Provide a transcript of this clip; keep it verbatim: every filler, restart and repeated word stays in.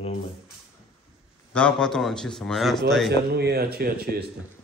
Da, patron, ce să mai, asta e. Situația nu e aceea ce este.